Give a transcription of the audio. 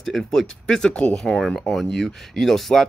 To inflict physical harm on you, you know, slap.